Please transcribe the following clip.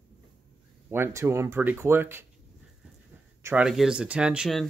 Went to him pretty quick. Try to get his attention.